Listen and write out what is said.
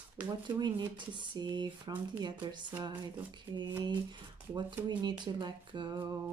What do we need to see from the other side? Okay, what do we need to let go?